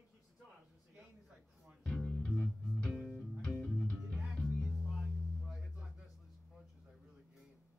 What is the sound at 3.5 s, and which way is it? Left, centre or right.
Music, centre.